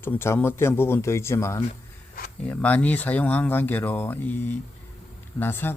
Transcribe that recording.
좀 잘못된 부분도 있지만 많이 사용한 관계로 이 나사가.